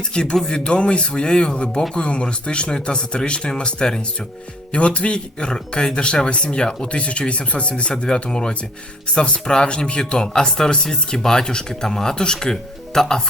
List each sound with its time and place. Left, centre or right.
0.1 s speech: left